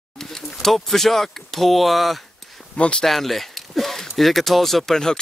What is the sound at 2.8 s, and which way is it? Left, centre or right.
Speech, left.